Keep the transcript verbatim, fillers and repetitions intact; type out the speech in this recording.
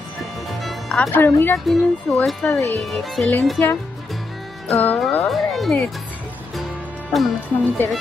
Ah, pero mira, tienen su esta de excelencia. Órale. Vámonos, no me interesa.